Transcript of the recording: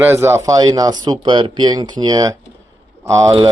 Impreza fajna, super, pięknie, ale.